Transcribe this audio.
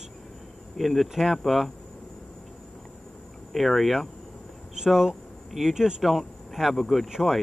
in the Tampa area, so you just don't have a good choice.